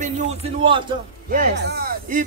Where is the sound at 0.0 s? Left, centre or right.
Right.